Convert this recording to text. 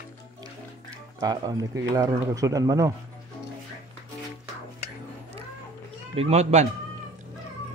Kaon ni kay klaro na kagsudan man oh. Big mouth ban.